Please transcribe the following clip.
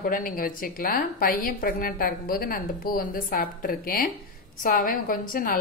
கூட நீங்கள் வச்சுக்கலாம். பையன் ப்ரெக்னெண்ட்டாக இருக்கும்போது நான் அந்த பூ வந்து சாப்பிட்ருக்கேன். ஸோ அவன் கொஞ்சம் நல்லா.